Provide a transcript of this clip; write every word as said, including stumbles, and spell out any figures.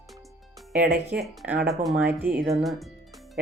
ഇടയ്ക്ക് അടപ്പ് മാറ്റി ഇതൊന്ന്.